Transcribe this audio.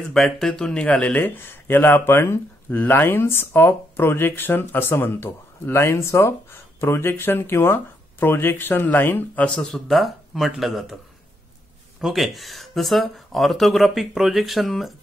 बॅटरीतून निघालेले, याला आपण lines of projection असं म्हणतो. Lines of projection किंवा प्रोजेक्शन लाईन असं सुद्धा म्हटलं जातं. ओके, जसं ऑर्थोग्राफिक प्रोजेक्शन.